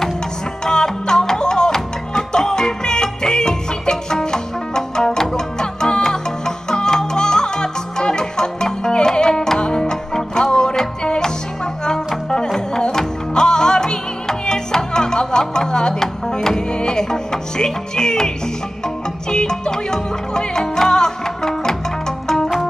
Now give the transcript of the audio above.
姿を求めて生きてきた。愚かな母は疲れ果てた。倒れてしまうありさまで、信じ信じと呼ぶ声が。